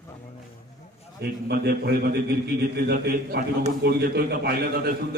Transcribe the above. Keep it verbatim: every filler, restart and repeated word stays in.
एक मध्ये फळीमध्ये गिरकी घेतली जाते. पाठीमागून कोण घेतोय का पाहिलं जाते. सुंदर.